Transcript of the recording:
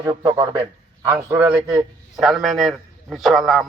যুক্ত করবেন। আনসুর আলীকে চেয়ারম্যানের ইনশাআল্লাহ।